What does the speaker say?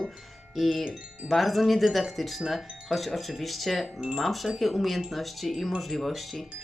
i bardzo niedydaktyczne, choć oczywiście mam wszelkie umiejętności i możliwości.